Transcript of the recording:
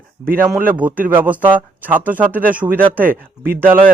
বিনামূল্যে ভর্তির ব্যবস্থা, ছাত্রছাত্রীদের সুবিধার্থে বিদ্যালয়ে।